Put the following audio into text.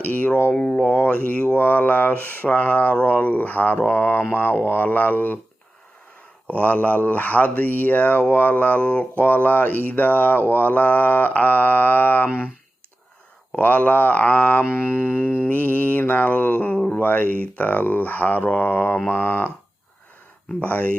শাআইরাল্লাহি ওয়ালা শাহরাল হারামা ওয়ালাল হাদিয়া ওয়ালাল কলাইদা ওয়ালা আমিনাল বাইতাল হারামা।